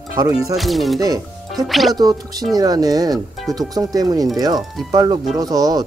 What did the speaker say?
바로 이 사진인데 테트라도톡신이라는 그 독성 때문인데요. 이빨로 물어서